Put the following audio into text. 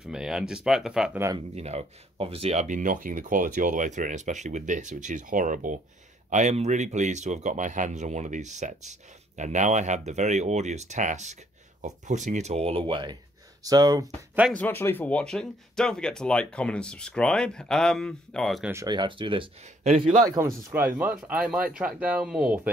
For me, and despite the fact that I'm, you know, obviously I've been knocking the quality all the way through, and especially with this, which is horrible, I am really pleased to have got my hands on one of these sets. And now I have the very odious task of putting it all away. So, thanks muchly for watching. Don't forget to like, comment, and subscribe. Oh, I was going to show you how to do this. And if you like, comment, and subscribe much, I might track down more things.